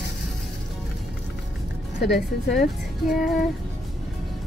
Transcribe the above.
So this is it here.